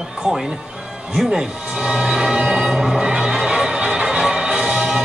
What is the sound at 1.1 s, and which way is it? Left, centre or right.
Music, centre.